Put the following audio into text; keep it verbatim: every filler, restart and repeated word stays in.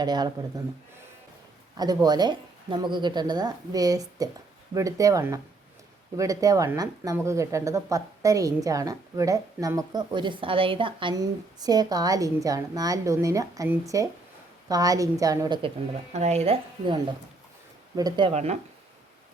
അടയാളപ്പെടുത്തുന്നു. അതുപോലെ നമുക്ക് കിട്ടേണ്ടത് വേസ്റ്റ്, ഇവിടുത്തെ വണ്ണം ഇവിടുത്തെ വണ്ണം നമുക്ക് കിട്ടേണ്ടത് പത്തര ഇഞ്ചാണ്. ഇവിടെ നമുക്ക് ഒരു, അതായത് അഞ്ചേ കാലിഞ്ചാണ്, നാലിലൊന്നിന് അഞ്ചേ കാലിഞ്ചാണ് ഇവിടെ കിട്ടേണ്ടത്. അതായത് ഇത് കണ്ടോ, ഇവിടുത്തെ വണ്ണം.